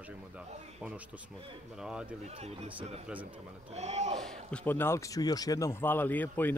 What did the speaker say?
Da ono što smo radili, trudili se da prezentujemo na terenu. Gospodine Alkiću, još jednom hvala lijepo i